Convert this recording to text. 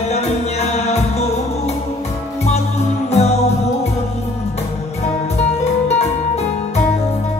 Căn nhà cũ mất nhau muôn đời.